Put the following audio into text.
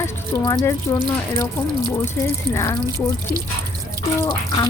তোমাদের জন্য এরকম বসে স্নান করছি। তো।